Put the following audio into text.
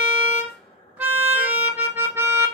(no speech)